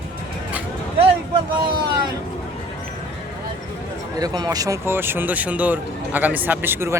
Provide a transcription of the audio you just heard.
এরকম অসংখ্য সুন্দর সুন্দর আগামী 26 কুরবানি।